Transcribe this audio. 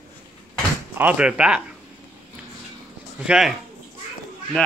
I'll be right back. Okay.